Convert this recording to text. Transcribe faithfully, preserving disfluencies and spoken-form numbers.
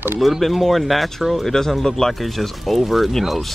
A little bit more natural. It doesn't look like it's just over, you know,